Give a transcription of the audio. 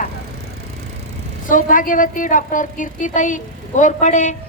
Saubhagyavati doctor कीर्तिताई Ghorpade.